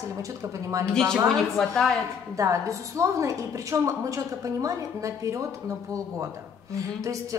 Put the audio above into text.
Мы четко понимали баланс. где Чего не хватает. Да, безусловно, и причем мы четко понимали наперед на полгода. То есть.